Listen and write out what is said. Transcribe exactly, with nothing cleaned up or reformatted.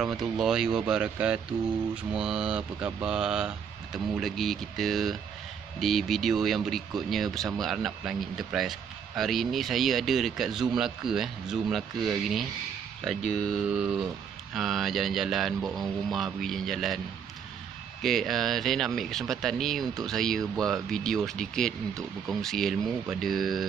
Warahmatullahi wabarakatuh semua, apa khabar? Bertemu lagi kita di video yang berikutnya bersama Arnab Langit Enterprise. Hari ini saya ada dekat Zoo Melaka eh. Zoo Melaka hari ni. Saja ha, jalan-jalan, bawa orang rumah pergi jalan-jalan. Okey, uh, saya nak ambil kesempatan ni untuk saya buat video sedikit untuk berkongsi ilmu pada